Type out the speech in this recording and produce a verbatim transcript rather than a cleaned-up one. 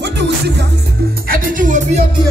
Wode wo sika ɛde gye wɔ bi adeɛ.